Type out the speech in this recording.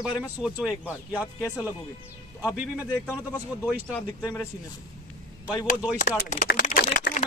बारे में सोचो एक बार कि आप कैसे लगोगे। तो अभी भी मैं देखता हूँ तो बस वो दो स्टार दिखते हैं मेरे सीने पे, भाई वो दो स्टार लगे, उन्हीं को देख के मैं।